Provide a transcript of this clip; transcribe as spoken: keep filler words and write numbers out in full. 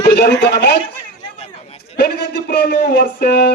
ఇప్పుడు జరుగుతున్న match Penuganchiprolu versus.